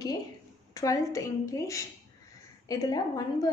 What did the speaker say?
12th English இதில் one.